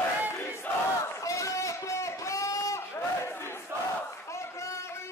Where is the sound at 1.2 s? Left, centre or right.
Left.